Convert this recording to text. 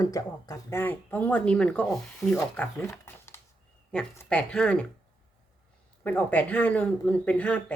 มันจะออกกลับได้ เพราะงวดนี้มันก็ออกมีออกกลับนะ เนี่ย85เนี่ย มันออก85เนอะมันเป็น58